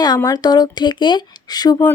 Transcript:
আমার তরফ থেকে শুভ।